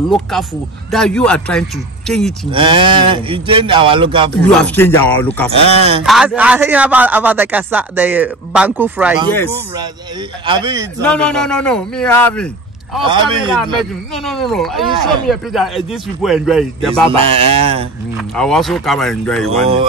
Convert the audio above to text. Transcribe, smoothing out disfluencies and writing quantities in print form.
Local food that you are trying to change it. You change our local food. You have changed our local food. I think about the banku fry. Yes. Have you eaten No. Me having. I was coming and making. No. You show me a picture. These people enjoy it. The baba. I will also come and enjoy it one day.